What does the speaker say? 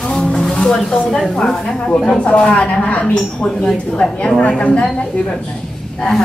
ส่วนตรงด้านขวานะคะที่ตรงสะพานนะคะจะมีคนยืนถือแบบนี้ค่ะจำได้ไหม คือแบบไหน ได้ค่ะ.